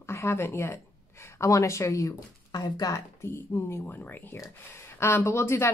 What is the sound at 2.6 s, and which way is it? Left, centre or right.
Speech, left.